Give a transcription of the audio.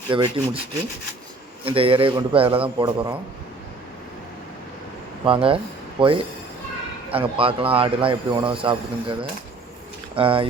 இதை வெட்டி முடிச்சுட்டு இந்த இரையை கொண்டு போய் அதில் தான் போட போகிறோம். வாங்க போய் அங்கே பார்க்கலாம் ஆடுலாம் எப்படி உணவு சாப்பிடுதுங்கிறத.